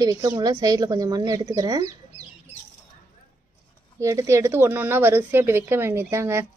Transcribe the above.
வைக்க முடியல, சைடில் கொஞ்சம் மண் எடுத்துக்கிறேன். எடுத்து எடுத்து ஒன்று ஒன்றா வரிசையாக இப்படி வைக்க வேண்டியதுதாங்க.